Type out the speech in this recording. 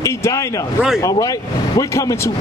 Edina. Right. All right? We're coming to